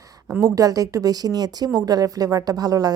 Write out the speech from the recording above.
মুগ ডালটা একটু বেশি নিয়েছি, মুগ ডালের ফ্লেভারটা ভালো লাগে।